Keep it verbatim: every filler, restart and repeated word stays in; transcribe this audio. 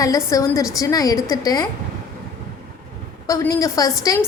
நல்லா சிவந்துருச்சு, நான் எடுத்துட்டேன். இப்போ நீங்கள் ஃபஸ்ட் டைம்.